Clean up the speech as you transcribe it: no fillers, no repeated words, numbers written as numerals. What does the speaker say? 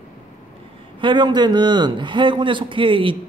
해병대는 해군에 속해.